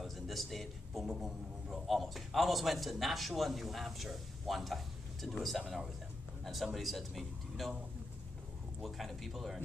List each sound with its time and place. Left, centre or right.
0.0 s a sound: centre
1.2 s a man's voice: centre
8.8 s a man's voice: centre